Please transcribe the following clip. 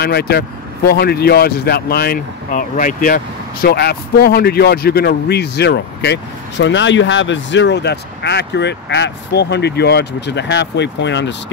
Right there, 400 yards is that line right there. So at 400 yards, you're gonna re-zero, okay? So now you have a zero that's accurate at 400 yards, which is the halfway point on the scale.